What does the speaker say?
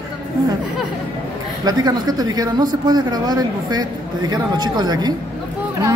Platícanos, ¿qué te dijeron? No se puede grabar el buffet. ¿Te dijeron los chicos de aquí? No puedo grabar.